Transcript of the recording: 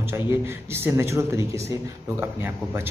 चाहिए, जिससे नेचुरल तरीके से लोग अपने आप को बचा।